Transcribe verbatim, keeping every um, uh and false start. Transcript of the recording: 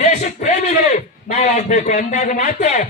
ದೇಶ ಪ್ರೇಮಿಗಳು ನಾವು ಆಗ್ಬೇಕು ಅಂದಾಗ ಮಾತ್ರ.